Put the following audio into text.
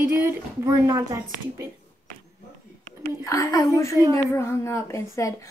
Dude, we're not that stupid. I mean, I wish we never hung up and said,